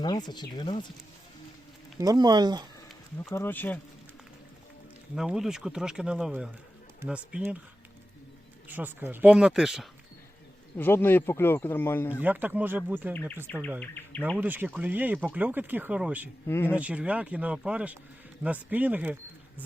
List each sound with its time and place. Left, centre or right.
0.0 s speech: centre
2.0 s speech: centre
3.2 s speech: centre
5.1 s speech: centre
8.6 s speech: centre
10.8 s speech: centre
12.2 s speech: centre
13.7 s insect: centre
14.3 s speech: centre
16.5 s speech: centre
16.7 s speech: centre